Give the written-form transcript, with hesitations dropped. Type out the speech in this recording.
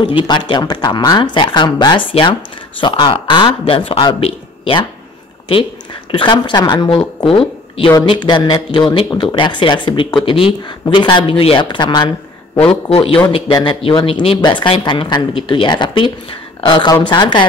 Jadi part yang pertama saya akan bahas yang soal A dan soal B ya. Oke, teruskan persamaan molekul, ionik dan net ionik untuk reaksi-reaksi berikut. Jadi mungkin kalian bingung ya, persamaan molekul, ionik dan net ionik ini banyak sekali yang tanyakan begitu ya. Tapi kalau misalkan kalian